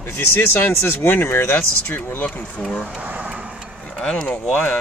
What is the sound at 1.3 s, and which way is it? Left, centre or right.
Speech, left.